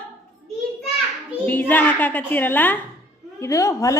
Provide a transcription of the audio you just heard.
ಬೀಜ ಹಾಕಾಕತ್ತೀರಲ್ಲ, ಇದು ಹೊಲ.